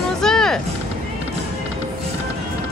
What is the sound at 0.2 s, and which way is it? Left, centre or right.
Music, centre.